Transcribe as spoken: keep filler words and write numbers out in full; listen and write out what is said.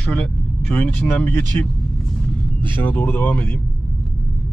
Şöyle köyün içinden bir geçeyim. Dışına doğru devam edeyim.